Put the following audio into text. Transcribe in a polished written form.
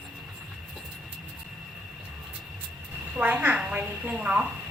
ไว้ห่างไว้นิดนึงเนาะ